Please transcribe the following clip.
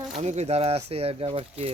আমি কই দাঁড়া আছে, এটা আবার কে?